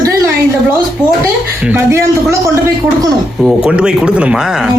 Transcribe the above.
நான் இந்த பிளவுஸ் போட்டு மத்தியானத்துக்குள்ள கொண்டு போய் கொடுக்கணும். ஓ, கொண்டு போய் கொடுக்கணுமா?